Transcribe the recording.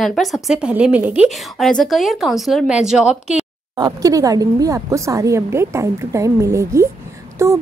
पर सबसे पहले मिलेगी। और as a career counsellor मैं जॉब के रिगार्डिंग भी आपको सारी update time to time मिलेगी। तो।